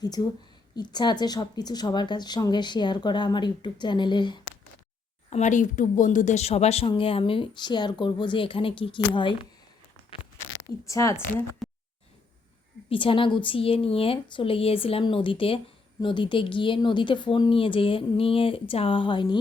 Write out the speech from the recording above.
কিছু ইচ্ছা আছে সব কিছু সবার কাছ সঙ্গে শেয়ার করা। আমার ইউটিউব চ্যানেলে আমার ইউটিউব বন্ধুদের সবার সঙ্গে আমি শেয়ার করব যে এখানে কি কি হয়, ইচ্ছা আছে। বিছানা গুছিয়ে নিয়ে চলে গিয়েছিলাম নদীতে। নদীতে গিয়ে নদীতে ফোন নিয়ে যাওয়া হয়নি।